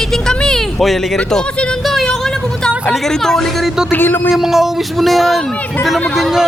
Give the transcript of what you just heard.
Meeting kami. Hoy, halika rito. Ba't mo ako sinundo? Ayoko na pumunta ako sa Halika rito, halika rito. Tigilan mo yung mga office mo na yan. Huwag ka na magganyan.